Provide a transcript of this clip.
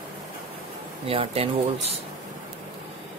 Yeah, 10 volts.